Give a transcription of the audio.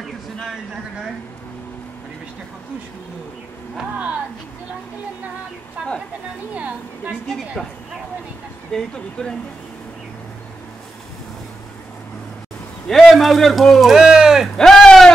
না এই জায়গাটায় পরিবেশটা কত সুন্দর। হ্যাঁ, ডিপজল আঙ্কেলের না পাট না নিয়া এই তো ভিতরে। এ মাউরের বউ, এ।